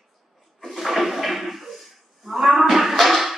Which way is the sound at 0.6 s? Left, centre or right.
Centre.